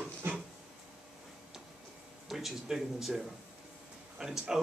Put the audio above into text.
which is bigger than 0. And it's